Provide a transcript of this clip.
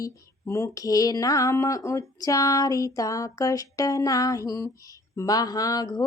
मुखे नाम उच्चारिता कष्ट नाही.